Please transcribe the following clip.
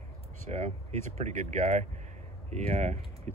So he's a pretty good guy. He